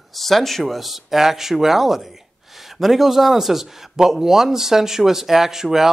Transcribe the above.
Sensuous actuality. And then he goes on and says, but one sensuous actuality.